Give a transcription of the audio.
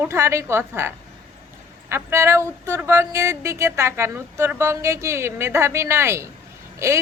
ওঠারই কথা। আপনারা উত্তরবঙ্গের দিকে তাকান, উত্তরবঙ্গে কি মেধাবী নাই? এই।